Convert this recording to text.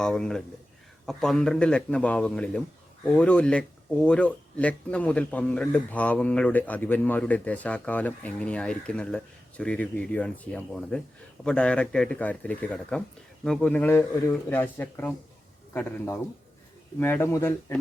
ഭാവങ്ങളുണ്ട്. ആ 12 ലഗ്നഭാവങ്ങളിലും ഓരോ ലഗ്നം മുതൽ 12 ഭാവങ്ങളുടെ അധിപന്മാരുടെ ദശാകാലം എങ്ങനെയായിരിക്കും എന്നുള്ള ചെറിയൊരു വീഡിയോ ആണ് ചെയ്യാൻ പോണത്. അപ്പോൾ ഡയറക്റ്റായിട്ട് കാര്യത്തിലേക്ക് കടക്കാം. നോക്കൂ, നിങ്ങൾ ഒരു രാശിചക്രം കണ്ടിട്ടുണ്ടാകും. മേടം മുതൽ